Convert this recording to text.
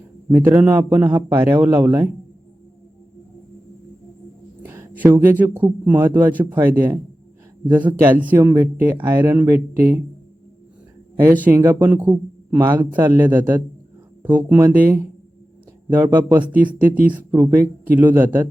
मित्रांनो, आपण हा पाऱ्यावर लावला आहे. शेवग्याचे खूप महत्त्वाचे फायदे आहे, जसं कॅल्शियम भेटते, आयरन भेटते. या शेंगा पण खूप महाग चालल्या जातात. ठोकमध्ये जवळपास 35 ते 30 रुपये किलो जातात.